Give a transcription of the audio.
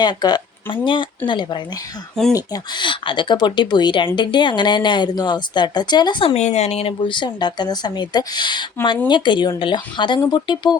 മഞ്ഞ എന്നല്ലേ പറയുന്നത്, ഉണ്ണി, അതൊക്കെ പൊട്ടിപ്പോയി. രണ്ടിന്റെയും അങ്ങനെ തന്നെ ആയിരുന്നു അവസ്ഥ കേട്ടോ. ചില സമയം ഞാനിങ്ങനെ ബുൾസ ഉണ്ടാക്കുന്ന സമയത്ത് മഞ്ഞക്കരി ഉണ്ടല്ലോ, അതങ്ങ് പൊട്ടിപ്പോവും.